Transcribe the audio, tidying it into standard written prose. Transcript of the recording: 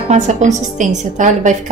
Com essa consistência, tá? Ele vai ficar